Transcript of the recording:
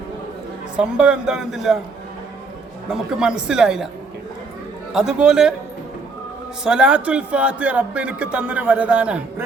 സംഭവം എന്താണെന്നില്ല നമുക്ക് മനസ്സിലായില്ല. അതുപോലെ സ്വലാത്തുൽ ഫാത്തിഹ റബ്ബ് എനിക്ക് തന്നൊരു വരദാനാണ്. ഒരു